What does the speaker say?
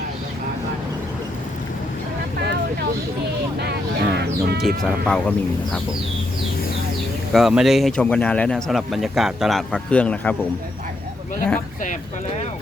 นมจีบซาลาเปาก็มีนะครับผม ก็ไม่ได้ให้ชมกันนานแล้วนะสำหรับบรรยากาศตลาดพระเครื่องนะครับผม แสบไปแล้ว